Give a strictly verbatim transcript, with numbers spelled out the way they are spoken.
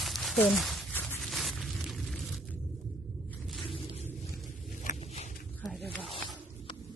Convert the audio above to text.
เพิ่น ขายได้เบา